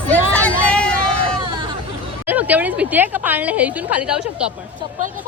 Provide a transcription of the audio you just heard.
मग तेवढीच भीती आहे का पाळणे हे इथून खाली जाऊ शकतो आपण. चप्पल.